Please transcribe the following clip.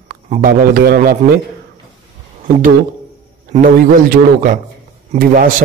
बाबा बद्रीनाथ में दो नवयुगल जोड़ों का विवाह।